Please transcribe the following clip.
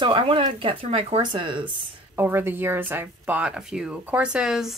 So I want to get through my courses. Over the years, I've bought a few courses.